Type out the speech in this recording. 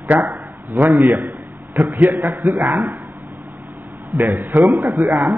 Các doanh nghiệp thực hiện các dự án để sớm các dự án.